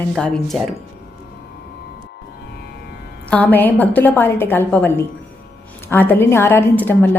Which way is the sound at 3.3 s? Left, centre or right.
Centre.